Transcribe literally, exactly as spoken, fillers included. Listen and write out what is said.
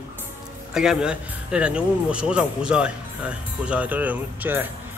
Anh em nhớ, đây là những một số dòng củ rời. Đây, củ rời tôi để trên này.